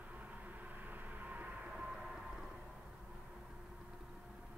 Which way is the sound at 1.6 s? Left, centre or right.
Centre.